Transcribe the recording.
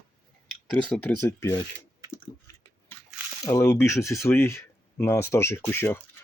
335. Але у більшості своїй на старших кущах.